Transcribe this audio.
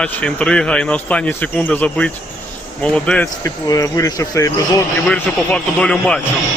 Інтрига і на останні секунди забить. Молодець, ти вирішив цей епізод і вирішив по факту долю матчу.